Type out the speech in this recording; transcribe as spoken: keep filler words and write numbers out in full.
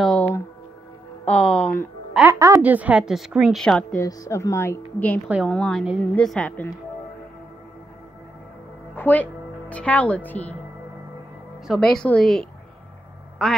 So, um, I, I just had to screenshot this of my gameplay online, and this happened. Quitality. So basically, I